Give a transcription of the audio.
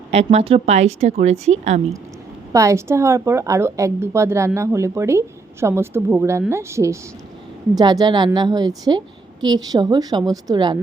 একমাত্র পায়েসটা করেছি আমি। পায়েসটা হওয়ার পর আরও এক দু পাদ রান্না হলে পরেই সমস্ত ভোগ রান্না শেষ। যা যা রান্না হয়েছে কেক সহ সমস্ত রান্না।